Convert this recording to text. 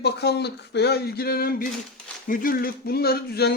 Bakanlık veya ilgilenen bir müdürlük bunları düzenlemeli.